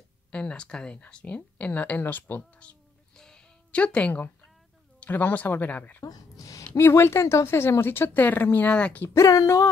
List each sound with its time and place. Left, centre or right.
0.3 s speech: centre
3.2 s a sound: centre
5.0 s speech: left
6.0 s a woman's voice: left
8.6 s speech: centre
9.1 s speech: left